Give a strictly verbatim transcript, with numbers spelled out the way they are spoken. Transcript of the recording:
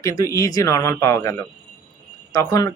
কিন্তু EEG normal পাওয়া গেল। তখন।